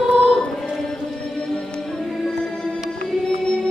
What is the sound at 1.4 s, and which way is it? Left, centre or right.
Music, centre.